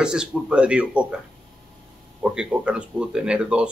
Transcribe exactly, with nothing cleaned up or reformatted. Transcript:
Esa es culpa de Diego Cocca, porque Cocca nos pudo tener dos.